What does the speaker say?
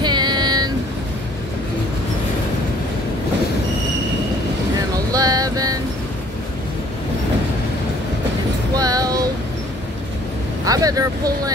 10 and 11 and 12. I bet they're pulling.